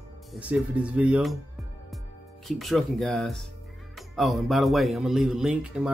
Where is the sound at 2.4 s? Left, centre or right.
Centre.